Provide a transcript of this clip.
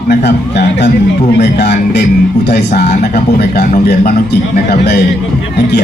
นะครับจากท่านผู้อำนวยการเด่นอุทัยสารนะครับผู้อำนวยการโรงเรียนบ้านหนองจิกนะครับได้ให้เกียรติ